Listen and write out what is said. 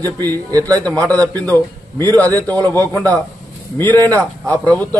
చెప్పి ఎట్లయితే మాట తప్పిందో మీరు అదే తోవలో పోకుండా మీరైనా ఆ ప్రభుత్వం.